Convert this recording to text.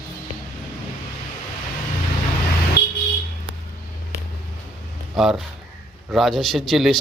আর রাজহাঁসের যে লেজ।